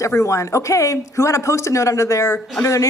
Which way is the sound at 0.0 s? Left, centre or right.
Left.